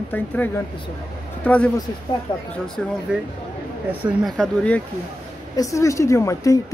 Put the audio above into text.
Tá entregando, pessoal. Vou trazer vocês pra cá, pessoal. Vocês vão ver essas mercadorias aqui. Esses vestidinhos, mãe, tem